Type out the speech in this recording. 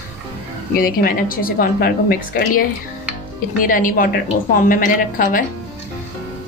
ये देखिए मैंने अच्छे से कॉर्नफ्लावर को मिक्स कर लिया है। इतनी runny water form में मैंने रखा हुआ है।